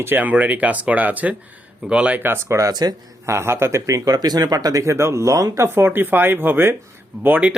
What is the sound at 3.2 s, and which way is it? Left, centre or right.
Speech, right.